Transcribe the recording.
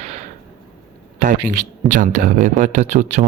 Typing জানতে হবে। এরপর একটা হচ্ছে উচ্চ।